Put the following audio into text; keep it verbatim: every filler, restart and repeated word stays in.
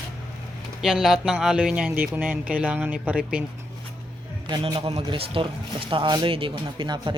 Yan, lahat ng alloy niya, hindi ko na yan kailangan ipa-repaint. Ganun ako mag-restore. Basta alloy, hindi ko na pinapa.